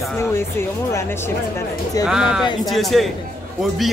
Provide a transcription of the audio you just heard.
Ne wei sɛ ɔmo wura ne shift dada, nti adwuma bɛyɛ. Nti ɛsɛ obi.